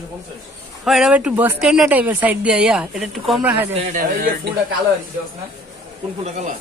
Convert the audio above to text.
হয়, এটা একটু বসকাইনা টাইপের সাইড দিয়ে, ইয়া এটা একটু কম রাখা যায়। ফুলটা কালো হয়েছে না? কোন ফুলটা কালো?